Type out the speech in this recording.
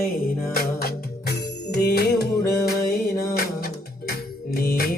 దేవుడవైనా నీ.